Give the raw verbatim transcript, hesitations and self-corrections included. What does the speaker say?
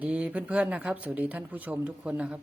ดีเพื่อนๆนะครับ สวัสดีท่านผู้ชมทุกคนนะครับ